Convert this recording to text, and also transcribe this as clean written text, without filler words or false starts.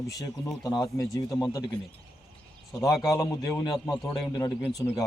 అభిషేకును తన ఆత్మీయ జీవితం అంతటికి సదాకాలము దేవుని ఆత్మ తోడై ఉండి నడిపించునుగా.